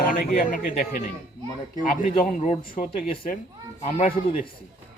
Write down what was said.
অনেকেই আপনাকে দেখে নেই। মানে কেউ আপনি যখন রোড শোতে গেছেন, আমরা শুধু দেখছি।